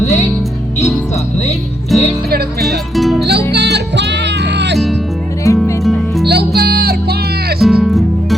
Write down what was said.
Red इंकचा red red कडेच मिळणार. लवकर, फास्ट, लवकर, फास्ट.